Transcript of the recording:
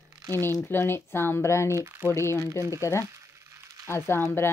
నేను ఇంట్లోనే సాంబ్రాణి పొడి ఉంటుంది కదా, ఆ సాంబ్రాణి.